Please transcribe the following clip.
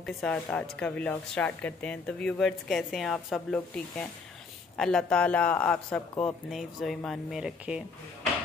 के साथ आज का व्लॉग स्टार्ट करते हैं। तो व्यूवर्स, कैसे हैं आप सब लोग? ठीक हैं? अल्लाह ताला आप सबको अपने हिफ्ज़ ईमान में रखे।